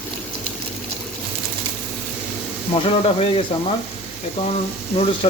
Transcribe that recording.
মশলাটা হয়ে গেছে আমার। এখন নুডলসটা।